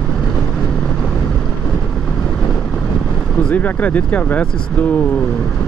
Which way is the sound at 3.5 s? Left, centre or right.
Centre.